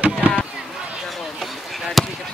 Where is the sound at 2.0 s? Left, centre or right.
Centre.